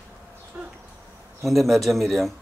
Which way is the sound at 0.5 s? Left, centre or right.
Centre.